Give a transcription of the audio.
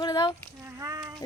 করে দাও।